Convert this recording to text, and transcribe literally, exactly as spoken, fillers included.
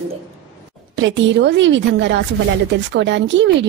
ప్రతిరోజు ఈ విధంగా రాశి ఫలాలు తెలుసుకోవడానికి వీడియో.